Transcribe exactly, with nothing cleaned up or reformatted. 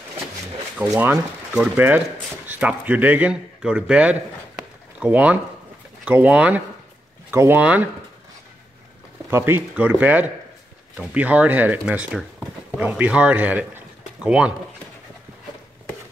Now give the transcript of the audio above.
Go on, go to bed. Stop your digging. Go to bed. Go on, go on, go on. Puppy, go to bed. Don't be hard-headed, mister. Don't be hard-headed. Go on.